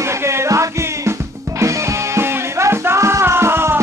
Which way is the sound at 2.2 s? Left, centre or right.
Right.